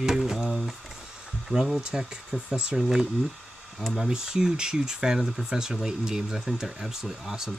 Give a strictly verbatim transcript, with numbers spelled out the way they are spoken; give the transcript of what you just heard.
Review of Revoltech Professor Layton. Um, I'm a huge, huge fan of the Professor Layton games. I think they're absolutely awesome.